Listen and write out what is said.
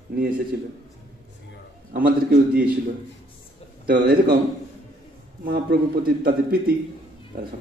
নিয়ে এসেছিল, আমাদেরকেও দিয়েছিল। তো এরকম মহাপ্রভুর প্রতি তাদের প্রীতি, তারা।